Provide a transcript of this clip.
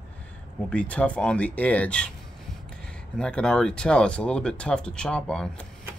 Will be tough on the edge. And I can already tell it's a little bit tough to chop on.